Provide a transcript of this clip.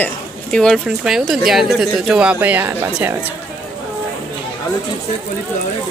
રિવરફ્રન્ટમાં આવ્યું હતું ને ત્યારે લીધું હતું. જો આ ભાઈ આ પાછા આવ્યા છે.